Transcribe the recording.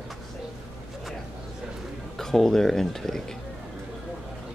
Cold air intake.